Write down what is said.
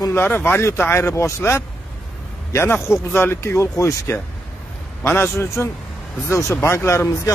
Kunlari valyuta ayirboshlab, yana huquqbuzarlikka yo'l qo'yishga. Mana shuning uchun bizni o'sha banklarimizga.